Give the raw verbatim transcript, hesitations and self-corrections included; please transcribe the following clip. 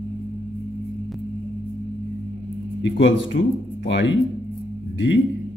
Equals to pi d.